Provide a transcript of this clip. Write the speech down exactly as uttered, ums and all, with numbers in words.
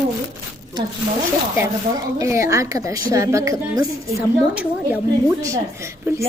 Olur. Saçmalama. Poşette. Arabanı alırsın. Ee, arkadaşlar bakın, nasıl desem, mochi var ya, mochi böyle.